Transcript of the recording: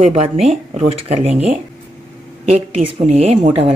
बाद में रोस्ट कर लेंगे। 1 टीस्पून ये मोटा वाला।